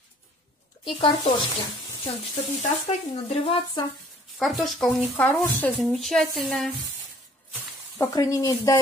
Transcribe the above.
И картошки. Девчонки, чтобы не таскать, не надрываться. Картошка у них хорошая, замечательная. По крайней мере, до